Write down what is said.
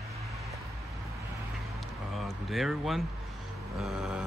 Good day everyone.